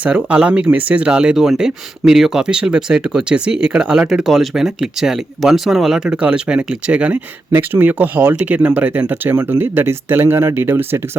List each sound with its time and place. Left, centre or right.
0.0 s speech: centre